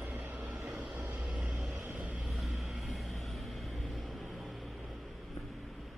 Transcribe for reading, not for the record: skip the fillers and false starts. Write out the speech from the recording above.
(no speech)